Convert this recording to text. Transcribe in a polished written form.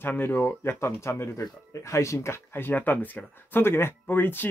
チャンネルをやったの、チャンネルというか、配信やったんですけど、その時ね、僕1